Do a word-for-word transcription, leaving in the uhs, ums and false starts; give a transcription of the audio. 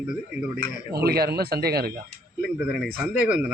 என்பது எங்களுடைய உங்களுக்கு யாருமே சந்தேகம் இருக்கா? இல்லைங்க பிரதர், எனக்கு சந்தேகம் இந்த.